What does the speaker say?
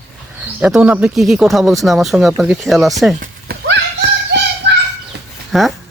এতক্ষণ আপনি কি কি কথা বলছেন আমার সঙ্গে, আপনার কি খেয়াল আছে? হ্যাঁ?